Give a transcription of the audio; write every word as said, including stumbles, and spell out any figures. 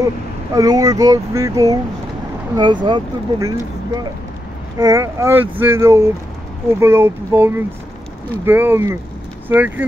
I'd only got three goals and I had to believe, but uh, I would say the overall performance was better than the second.